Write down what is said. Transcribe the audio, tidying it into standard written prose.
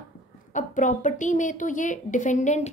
अब प्रॉपर्टी में तो ये डिफेंडेंट।